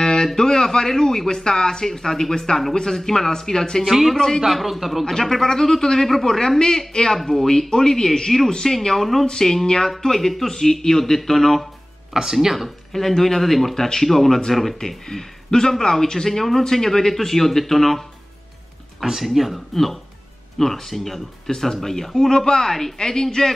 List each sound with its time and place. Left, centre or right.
0.0 s a sound: left
0.4 s speech: centre
3.8 s a man's voice: centre
5.0 s speech: centre
6.9 s speech: left
7.2 s speech: centre
8.7 s speech: centre
9.2 s speech: left
12.1 s speech: centre
12.9 s speech: centre
19.0 s speech: centre
19.7 s speech: centre
22.9 s speech: left